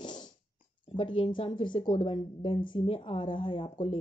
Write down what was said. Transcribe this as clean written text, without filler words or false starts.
But ये इंसान फिर से कोडिपेंडेंसी में आ रहा है आपको ले।